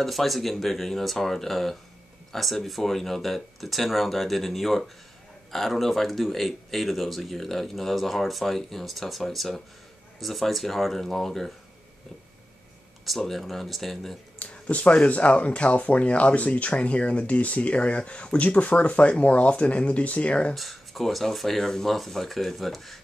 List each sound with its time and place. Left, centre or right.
0.0 s speech: centre
13.0 s speech: centre
14.4 s speech: left
20.5 s speech: centre